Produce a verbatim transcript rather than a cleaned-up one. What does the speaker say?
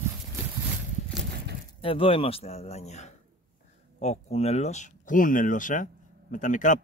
Εδώ είμαστε, αλάνια. Ο κούνελος, κούνελος, ε, με τα μικρά.